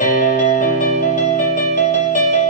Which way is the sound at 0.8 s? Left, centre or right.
Left.